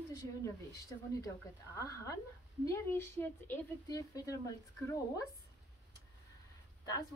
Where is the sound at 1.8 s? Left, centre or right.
Centre.